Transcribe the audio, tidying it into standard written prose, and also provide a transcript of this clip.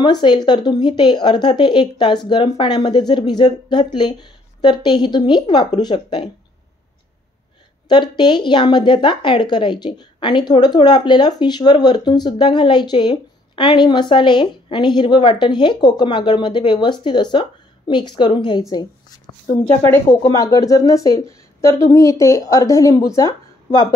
असेल तर तुम्ही ते अर्धा ते 1 तास गरम पाण्यामध्ये जर भिजत घातले तर तेही तुम्ही वापरू शकताय. तर ते यामध्ये आता ॲड करायचे आणि थोडं थोडं आपल्याला फिशवर वरतून सुद्धा घालायचे आणि मसाले आणि हिरवं वाटण हे कोकम आगळमध्ये व्यवस्थित असं मिक्स करून घ्यायचे. तुमच्याकडे कोकम आगळ जर नसेल तर तुम्ही इथे अर्धा लिंबूचा वापर.